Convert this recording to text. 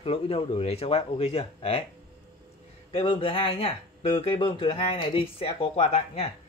Lỗi đâu đổi đấy cho bác, ok chưa? Đấy. Cây bơm thứ hai nhá. Từ cây bơm thứ hai này đi sẽ có quà tặng nhá.